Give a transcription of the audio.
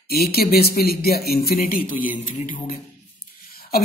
ए के बेस पे लिख दिया इंफिनिटी, तो ये इंफिनिटी हो गया। अब।